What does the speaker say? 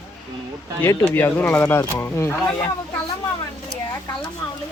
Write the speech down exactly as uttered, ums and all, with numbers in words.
A to be அதுவும் நல்லா தானே இருக்கும். கடல மாவு, கடல மாவுன்றிய, கடல மாவுல.